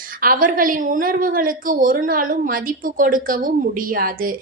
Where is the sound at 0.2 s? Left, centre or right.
Right.